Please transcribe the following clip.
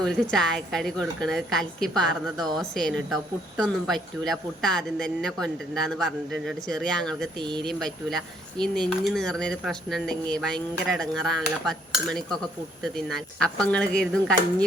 ഓൾക്ക് ചായക്കടി കൊടുക്കണത് കലക്കി പാർന്ന ദോശയാണ് കേട്ടോ. പുട്ടൊന്നും പറ്റൂല. പുട്ട് ആദ്യം തന്നെ കൊണ്ടുവരണ്ടാന്ന് പറഞ്ഞിട്ടുണ്ട്. ചെറിയ ആങ്ങൾക്ക് തീരെയും പറ്റൂല. ഈ നെഞ്ഞ് നീർന്നൊരു പ്രശ്നം ഉണ്ടെങ്കിൽ ഭയങ്കര ഇടങ്ങറാണല്ലോ 10 മണിക്കൊക്കെ പുട്ട് തിന്നാൽ. അപ്പം നിങ്ങൾ കരുതും കഞ്ഞി.